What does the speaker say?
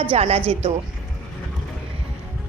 জানা যেত।